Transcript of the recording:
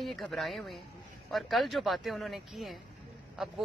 ये घबराए हुए हैं और कल जो बातें उन्होंने की हैं, अब वो।